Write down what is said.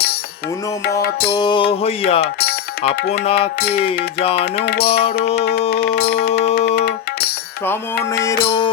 উন্মত হইয়া আপনাকে জানো বড়। শ্রমণের।